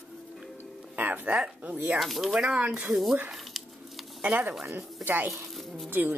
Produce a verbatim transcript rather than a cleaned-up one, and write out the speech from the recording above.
After that, we are moving on to another one, which I do.